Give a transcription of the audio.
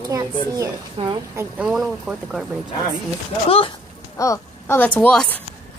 Can't see it. Huh? I want to record the car, but I can't see it. Oh, that's wasp.